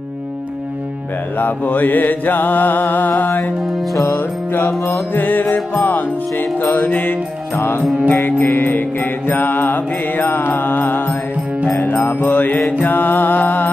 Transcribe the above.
বেলা বয়ে যায় ছোট্ট মোদের পানসি তরি, সঙ্গে কে কে যাবে আয়। বেলা বয়ে যায়।